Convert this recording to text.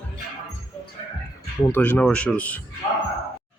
Montajına başlıyoruz.